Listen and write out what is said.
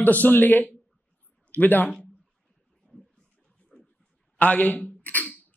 तो सुन लिए विदा। आगे।